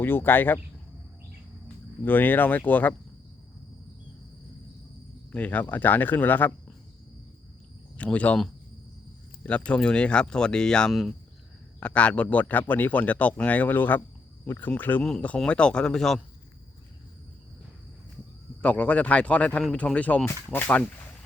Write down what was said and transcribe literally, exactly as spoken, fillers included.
อยู่ไกลครับ ตัวนี้เราไม่กลัวครับ นี่ครับ อาจารย์ได้ขึ้นมาแล้วครับ ท่านผู้ชม รับชมอยู่นี้ครับ สวัสดียาม อากาศบดๆครับ วันนี้ฝนจะตกยังไงก็ไม่รู้ครับมืดครึ้มๆคงไม่ตกครับท่านผู้ชม ตกเราก็จะถ่ายทอดให้ท่านผู้ชมได้ชม ว่าการ